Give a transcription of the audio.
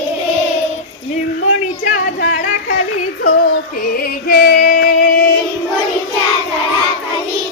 लिंबोणीच्या झाडाखाली झोके घे.